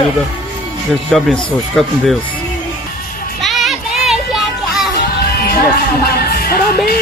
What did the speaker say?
Deus te abençoe. Fica com Deus. Parabéns, Parabéns.